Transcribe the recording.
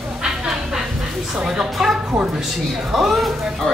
You sound like a popcorn machine, huh? All right.